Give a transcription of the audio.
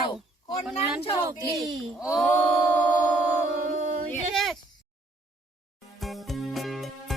คนนั้นโชคดี โอ้ Yes.